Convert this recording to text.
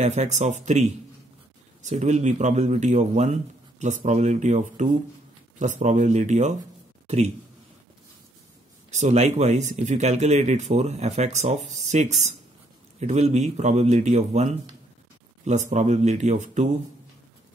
Fx of 3, so it will be probability of 1 plus probability of 2 plus probability of 3. So likewise, if you calculate it for fx of 6, it will be probability of 1 plus probability of 2.